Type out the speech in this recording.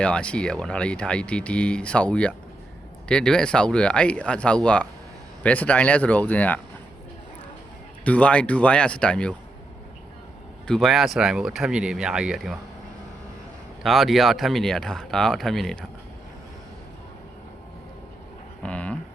မှာရှိတယ်ပေါ့နော်ဒါလေးဒါကြီးဒီအဆောက်အဦကဒီဘက်အဆောက်အဦတွေကအဲ့အဆောက်အဦကဘယ်စတိုင်လဲဆိုတော့ဦးဇင်းကဒူဘိုင်းကစတိုင်မျိုးဒူဘိုင်းကစတိုင်မျိုးအထပ်မြင့်နေအများကြီးอ่ะဒီမှာဒါကဒီကအထပ်မြင့်နေရထားဒါကအထပ်မြင့်နေထားဟမ်။